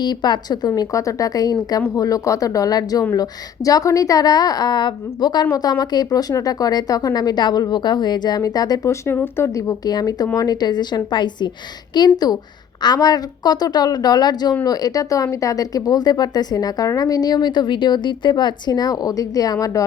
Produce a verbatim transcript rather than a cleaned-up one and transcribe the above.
পাচ্ছ তুমি, কত টাকা ইনকাম হলো, কত ডলার জমলো? যখনই তারা বোকার মতো আমাকে এই প্রশ্নটা করে তখন আমি ডাবল বোকা হয়ে যাই। আমি তাদের প্রশ্নের উত্তর দিব কি? আমি তো মনিটাইজেশন পাইছি, কিন্তু আমার কত ডলার জমলো এটা তো আমি তাদেরকে বলতে পারতেছি না, কারণ আমি নিয়মিত ভিডিও দিতে পারছি না, ওদিক দিয়ে আমার।